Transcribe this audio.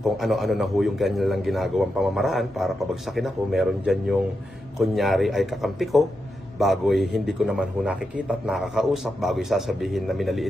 Kung ano-ano na ho yung kanilang ginagawang pamamaraan para pabagsakin ako. Meron dyan yung kunyari ay kakampi ko, bago'y hindi ko naman ho nakikita at nakakausap, bago'y sasabihin na minaliit.